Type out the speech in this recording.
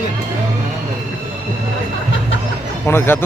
உனக்கு கற்று.